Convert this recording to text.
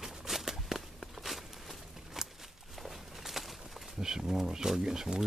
This is where I'm gonna start getting some